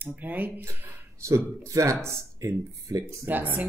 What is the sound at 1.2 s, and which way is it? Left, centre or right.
Speech, right.